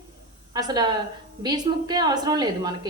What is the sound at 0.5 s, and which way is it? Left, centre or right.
Speech, centre.